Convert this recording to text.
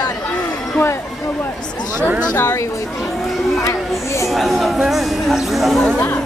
What? What? Shari. Where are they?